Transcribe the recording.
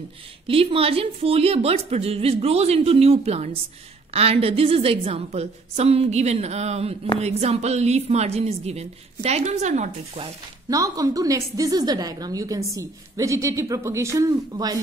Leaf margin, foliar buds produced, which grows into new plants. And this is the example. Some given example, leaf margin is given. Diagrams are not required. Now come to next. This is the diagram. You can see vegetative propagation by